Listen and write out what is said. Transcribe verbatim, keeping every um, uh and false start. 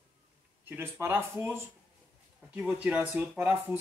Tiro esse parafuso. Aqui vou tirar esse outro parafuso.